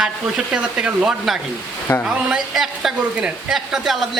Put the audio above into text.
60-65 হাজার টাকার লট না কিনি, আমার মনে হয় একটা গরু কিনেন, একটাতে আলাদা।